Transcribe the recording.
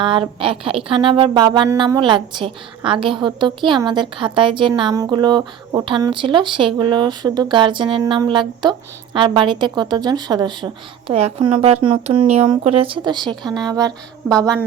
আর এখানে আবার বাবার নামও লাগছে। আগে হতো কি, আমাদের খাতায় যে নামগুলো ওঠানো ছিল সেগুলো শুধু গার্জেনের নাম লাগতো আর বাড়িতে কতজন সদস্য। তো এখন আবার নতুন নিয়ম করেছে, তো সেখানে আবার বাবার।